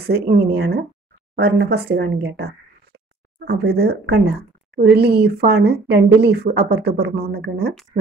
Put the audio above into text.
ഇങ്ങനെയാണ്. ഒരെണ്ണം ഫസ്റ്റ് കാണിക്കാം കേട്ടോ. അപ്പോൾ ഇത് കണ്ട ഒരു ലീഫാണ്, രണ്ട് ലീഫ് അപ്പുറത്ത് ഇപ്പുറത്ത് വന്നിരിക്കണ്.